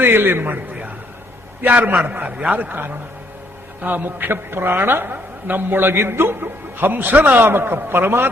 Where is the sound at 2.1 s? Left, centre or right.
Right.